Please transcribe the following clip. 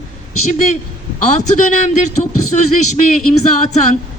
Şimdi 6 dönemdir toplu sözleşmeye imza atan